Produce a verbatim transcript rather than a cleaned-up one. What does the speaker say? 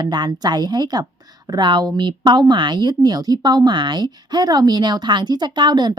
นดาลใจให้กับเรามีเป้าหมายยึดเหนี่ยวที่เป้าหมาย ให้เรามีแนวทางที่จะก้าวเดิน